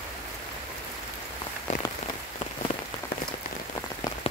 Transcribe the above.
(no speech)